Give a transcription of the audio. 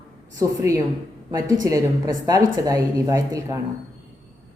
സുഫ്രിയും മറ്റു ചിലരും പ്രസ്താവിച്ചതായി റിവായത്തിൽ കാണാം.